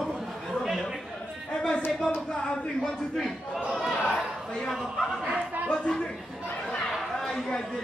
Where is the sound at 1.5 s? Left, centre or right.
Left.